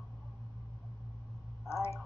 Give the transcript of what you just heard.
I.